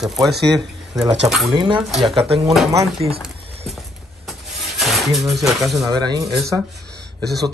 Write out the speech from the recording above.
Se puede decir de la chapulina. Y acá tengo una mantis. Aquí no sé si alcanzan a ver ahí. Esa es otra.